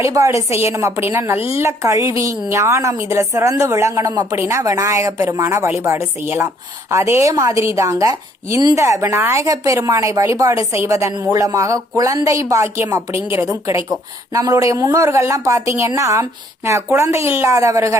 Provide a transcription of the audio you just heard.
வழிபாடு செய்யணும் அப்படின்னா நல்ல கல்வி ஞானம் இதுல சிறந்து விளங்கணும் அப்படின்னா விநாயக பெருமானை வழிபாடு செய்யலாம். அதே மாதிரி தாங்க இந்த விநாயக பெருமானை வழிபாடு செய்வதன் மூலமாக குழந்தை பாக்கியம் அப்படிங்கிறதும் கிடைக்கும். நம்மளுடைய முன்னோர்கள்லாம் பார்த்தீங்கன்னா குழந்தை இல்லாதவர்கள்.